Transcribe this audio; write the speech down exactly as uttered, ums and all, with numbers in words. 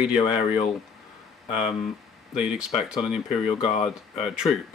Radio aerial um, that you'd expect on an Imperial Guard uh, troop.